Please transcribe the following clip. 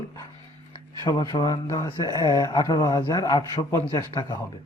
সমান সমান দেওয়া আছে 18,850 টাকা হবে।